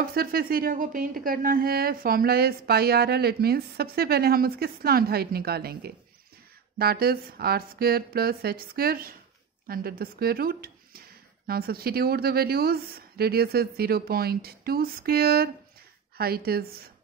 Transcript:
Surface area को paint करना है, formula is pi r l. It means सबसे पहले हम उसके slant height निकालेंगे, that is r square plus h square under the square root. Now substitute the values. Radius is 0.2 square, height is